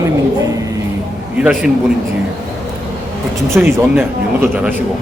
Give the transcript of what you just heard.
님인지 일하시는 분인지 그 짐승이 좋네. 영어도 잘하시고.